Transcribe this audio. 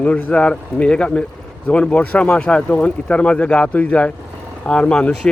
মানুষ যার মেঘ, যখন বর্ষা মাস আয় তখন ইতার মাঝে গাত অই যায়, আর মানুষে।